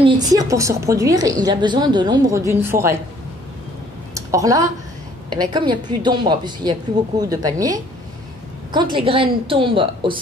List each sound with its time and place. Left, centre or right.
0.0 s a woman's voice: centre
4.1 s a sound: centre
5.3 s a woman's voice: centre
8.9 s a woman's voice: centre